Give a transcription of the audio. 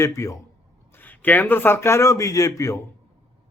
പിയോ? കേന്ദ്ര സർക്കാരോ BJPയോ?